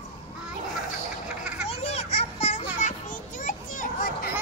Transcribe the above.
Ini abang kasih cuci otak.